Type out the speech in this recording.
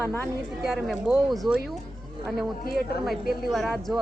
નાની હતી ત્યારે મેં બહુ જોયું અને હું થિયેટરમાં પહેલી વાર આજ જોવા.